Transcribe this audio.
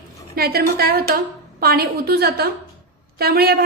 नाहीतर मग काय होतं, पाणी उतू जातं. त्यामुळे या.